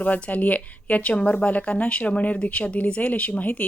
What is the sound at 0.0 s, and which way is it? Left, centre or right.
Speech, left.